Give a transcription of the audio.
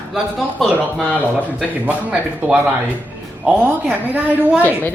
เราจะต้องเปิดออกมาเหรอ เราถึงจะเห็นว่าข้างในเป็นตัวอะไร อ๋อ แกะไม่ได้ด้วย แกะไม่